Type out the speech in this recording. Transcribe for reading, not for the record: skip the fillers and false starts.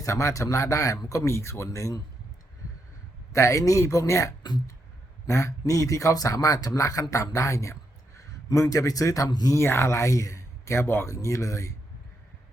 สามารถชำระได้มันก็มีอีกส่วนหนึ่ง แต่ไอ้หนี้พวกเนี้ย นะหนี้ที่เขาสามารถชำระขั้นต่ำได้เนี่ย มึงจะไปซื้อทำเฮียอะไร แกบอกอย่างนี้เลย